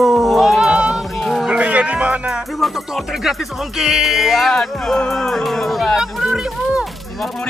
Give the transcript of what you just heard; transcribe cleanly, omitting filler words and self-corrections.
Oh, 50.000. Belinya di mana? Di Warteg Tortel gratis ongkir. Waduh. 50.000. 50.